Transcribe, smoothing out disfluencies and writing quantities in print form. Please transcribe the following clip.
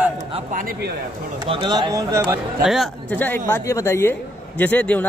आप पानी पियो यार, छोड़ो। बकरा कौन सा है? अच्छा चाचा एक बात ये बताइए, जैसे देवना।